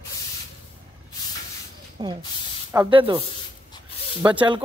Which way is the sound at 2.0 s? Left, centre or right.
Right.